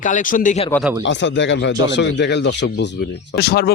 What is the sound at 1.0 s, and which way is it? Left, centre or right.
Speech, left.